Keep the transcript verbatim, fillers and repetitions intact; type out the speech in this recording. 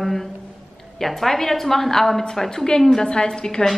Ja, zwei Bäder zu machen, aber mit zwei Zugängen. Das heißt, wir können